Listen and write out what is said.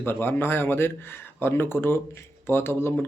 পারবো, আর না হয় আমাদের অন্য কোনো পথ অবলম্বন।